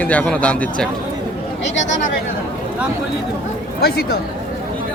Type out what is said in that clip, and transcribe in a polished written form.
কিন্তু এখনো দাম দিচ্ছে একটা। এইটা দাম আর এইটা দাম। কইছি তো।